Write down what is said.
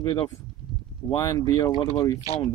Bit of wine, beer, whatever we found.